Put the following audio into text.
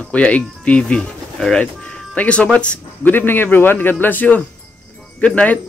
Kuya Ig TV. Alright. Thank you so much. Good evening, everyone. God bless you. Good night.